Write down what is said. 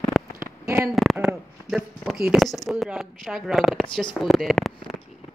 And okay, this is a full rug, shag rug, but it's just folded. Okay.